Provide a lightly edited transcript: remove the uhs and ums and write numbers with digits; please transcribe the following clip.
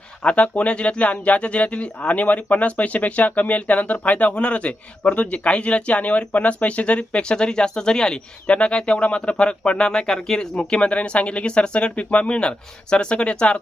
आता कोण्या जिल्ह्यातल्या आणि ज्या ज्या जिल्ह्यातील आणेवारी 50 पैशापेक्षा कमी आली, त्यानंतर फायदा होणारच आहे. परंतु काही जिल्ह्याची आणेवारी 50 पैसे जरी पेक्षा जरी जास्त जरी आली, त्यांना काय तेवढा मात्र फरक पडणार नाही, कारण की मुख्यमंत्र्यांनी सांगितलं की सरसकट पीक विमा मिळणार. सरसकट याचा अर्थ.